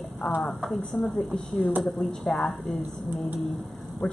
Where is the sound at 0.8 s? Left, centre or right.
Left.